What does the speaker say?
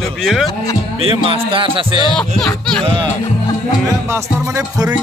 बियो मास्टार सासे। मास्टार माने फोरों।